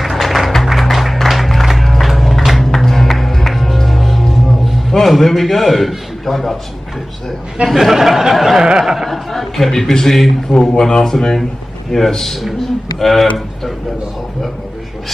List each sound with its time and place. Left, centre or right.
0.0 s music: centre
5.0 s a man's voice: centre
7.6 s speech: centre
8.6 s snicker: centre
8.9 s a man's voice: centre
12.5 s a sound: centre